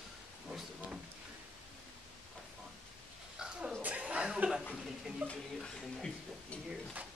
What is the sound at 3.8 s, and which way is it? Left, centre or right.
Chuckle, right.